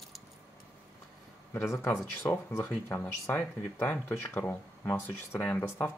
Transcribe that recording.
Для заказа часов заходите на наш сайт viptime.ru. Мы осуществляем доставку.